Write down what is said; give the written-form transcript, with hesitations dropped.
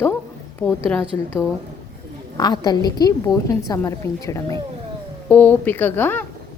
పోతురాజులతో ఆ తల్లికి భోజనం సమర్పించడమే. ఓపికగా.